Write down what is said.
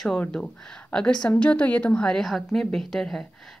छोड़ दो। अगर समझो तो ये तुम्हारे हक़ में बेहतर है।